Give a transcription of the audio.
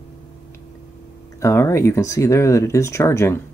Alright, you can see there that it is charging.